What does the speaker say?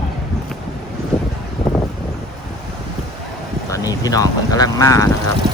ตอนนี้พี่น้องเพิ่นกำลังมานะครับ